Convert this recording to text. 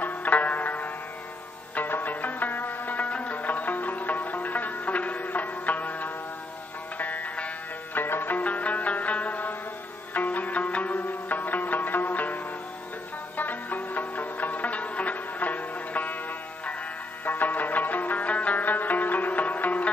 (no speech)